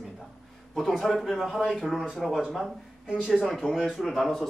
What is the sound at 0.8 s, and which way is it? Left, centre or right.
Speech, centre.